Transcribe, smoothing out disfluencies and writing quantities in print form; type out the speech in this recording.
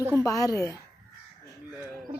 இருக்கும் பாரு.